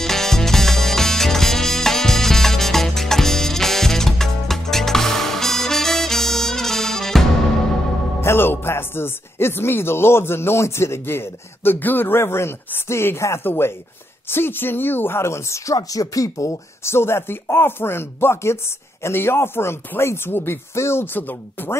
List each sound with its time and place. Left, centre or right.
0.0 s music: centre
8.2 s speech: left
15.7 s speech: left
16.8 s speech: left